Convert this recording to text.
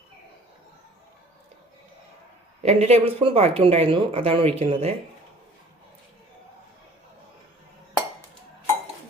2 table spoon ബാക്കിയുണ്ടായിരുന്നു, അതാണ് ഒഴിക്കുന്നത്.